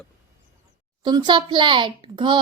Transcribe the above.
तुमचा फ्लॅट, घर.